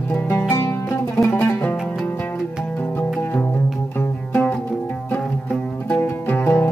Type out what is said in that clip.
(no speech)